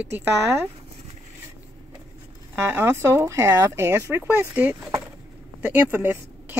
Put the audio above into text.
55. I also have, as requested, the infamous